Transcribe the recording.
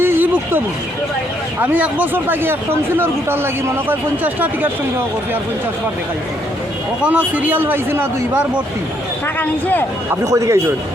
ই ভুক্তভোগী। আমি এক বছর থাকি এক টনসিলর গুটার লাগি মনে হয় 50টা টিকিট সংগ্রহ করছি আর 50 বার দেখাইছি, ওখানেও সিরিয়াল পাইছি না, দুইবার ভর্তি। টাকা নিছে। আপনি কই থেকে আইছেন?